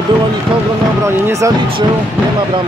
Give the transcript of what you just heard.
Było nikogo na obronie, nie zaliczył, nie ma bramki.